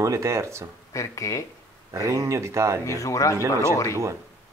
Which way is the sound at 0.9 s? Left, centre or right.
Left.